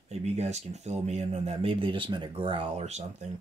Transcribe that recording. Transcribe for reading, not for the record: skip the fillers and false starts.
Maybe you guys can fill me in on that. Maybe they just meant a growl or something.